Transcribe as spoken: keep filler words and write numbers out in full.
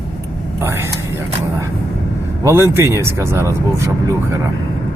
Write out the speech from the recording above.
Ай, як вона. Валентинівська зараз, бувша Блюхера.